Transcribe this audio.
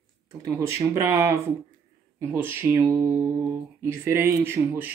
Então tem um rostinho bravo, um rostinho indiferente, um rostinho.